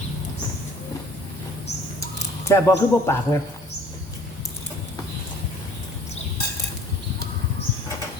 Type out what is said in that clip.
แซ่บบ่คือบ่ปากไง